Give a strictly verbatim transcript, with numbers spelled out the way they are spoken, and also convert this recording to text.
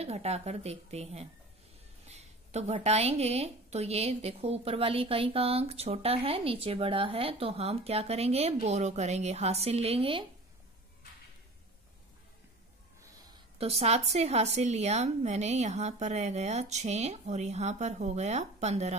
घटाकर देखते हैं। तो घटाएंगे तो ये देखो ऊपर वाली इकाई का अंक छोटा है, नीचे बड़ा है, तो हम क्या करेंगे, बोरो करेंगे, हासिल लेंगे। तो सात से हासिल लिया मैंने, यहाँ पर रह गया छह और यहाँ पर हो गया पंद्रह।